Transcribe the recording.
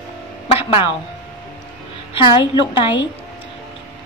បះបោរ ហើយលូកដៃ។